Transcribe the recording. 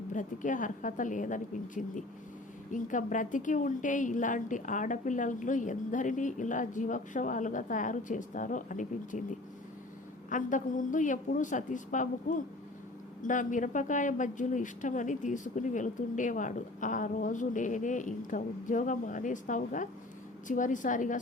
బ్రతికే అర్హత లేదనిపించింది. ఇంకా బ్రతికి ఉంటే ఇలాంటి ఆడపిల్లలను ఎందరినీ ఇలా జీవోత్సవాలుగా తయారు చేస్తారో అనిపించింది. అంతకుముందు ఎప్పుడూ సతీష్ బాబుకు నా మిరపకాయ బజ్జీలు ఇష్టమని తీసుకుని వెళుతుండేవాడు. ఆ రోజు నేనే ఇంకా ఉద్యోగం మానేస్తావుగా, చివరిసారిగా.